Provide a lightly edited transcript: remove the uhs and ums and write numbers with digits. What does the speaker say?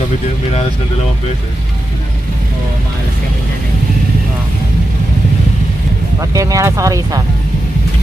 Kami din minalas ng dalawang beses. Oo, malas kami dyan eh. Oh. Ba't kayo minalas sa Karisa?